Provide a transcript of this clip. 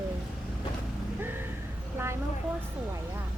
ลายมันโคตรสวยอะ